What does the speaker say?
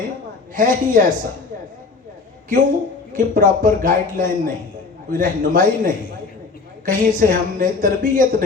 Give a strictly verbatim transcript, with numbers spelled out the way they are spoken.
है ही ऐसा। क्यों कि प्रॉपर गाइडलाइन नहीं, कोई रहनुमाई नहीं, कहीं से हमने तरबियत।